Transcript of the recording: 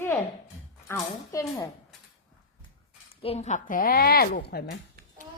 เอาเก่งเหรอ เก่งขับแท้ลูกข่อยไหม